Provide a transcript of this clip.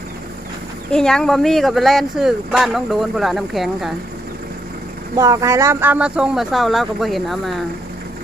อีหยังบ่มีก็ไปแล่นซื้อบ้านน้องโดนพุ่นละน้ำแข็งค่ะ บอกให้เราเอามาส่งมาเศร้าเราก็บ่เห็นเอามา